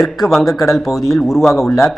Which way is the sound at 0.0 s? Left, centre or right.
Centre.